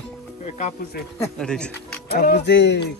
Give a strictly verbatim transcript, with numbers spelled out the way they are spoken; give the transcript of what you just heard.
कापुचे। ठिक छ। कापुचे।